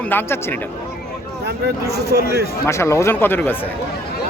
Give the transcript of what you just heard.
দাম চাচ্ছেন এটা? 240। মাশাআল্লাহ, ওজন কতটুকু আছে?